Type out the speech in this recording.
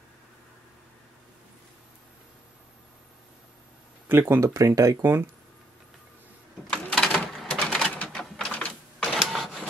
Click on the print icon.